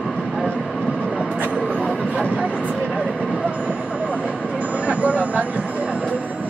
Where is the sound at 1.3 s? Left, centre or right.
Right.